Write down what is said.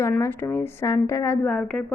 জন্মাষ্টমীর স্নানটা রাত 12টার পর।